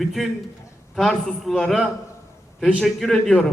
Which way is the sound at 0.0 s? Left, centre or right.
Centre.